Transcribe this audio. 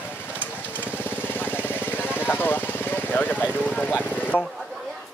เดี๋ยวจะไปดูตรงวัด